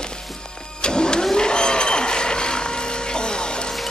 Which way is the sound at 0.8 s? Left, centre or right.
Left.